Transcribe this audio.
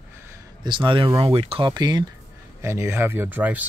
There's nothing wrong with copying, and you have your drive.